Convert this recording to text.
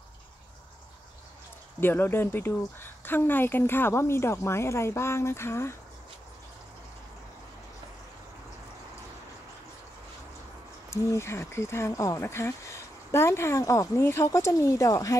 เดี๋ยวเราเดินไปดูข้างในกันค่ะว่ามีดอกไม้อะไรบ้างนะคะ นี่ค่ะคือทางออกนะคะ ด้านทางออกนี่เขาก็จะมีดอกไฮ